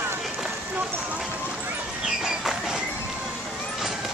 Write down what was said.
(no speech)